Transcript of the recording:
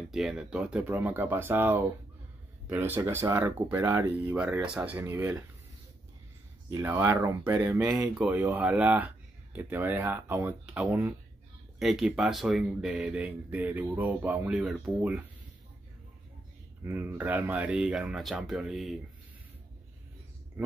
¿Entiendes? Todo este problema que ha pasado, pero yo sé que se va a recuperar y va a regresar a ese nivel. Y la va a romper en México y ojalá que te vayas a un equipazo de Europa, a un Liverpool, un Real Madrid, gane una Champions League.